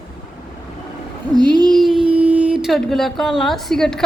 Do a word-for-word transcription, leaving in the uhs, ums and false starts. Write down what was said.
ই ঠোঁটগুলো কালা, সিগারেট।